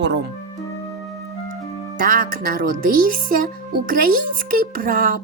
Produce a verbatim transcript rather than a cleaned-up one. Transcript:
Так народився український прапор.